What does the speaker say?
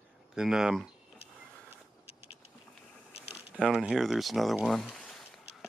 Then down in here there's another one.